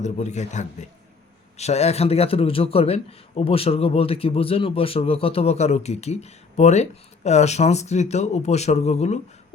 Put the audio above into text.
পরীক্ষায় থাকবে। এখান থেকে এতটুকু যোগ করবেন। উপসর্গ বলতে কি বুঝেন, উপসর্গ কত প্রকার ও কী কী, পরে সংস্কৃত উপসর্গগুলো।